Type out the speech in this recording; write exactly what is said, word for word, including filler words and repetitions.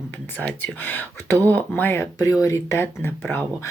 Компенсацію, хто має пріоритетне право.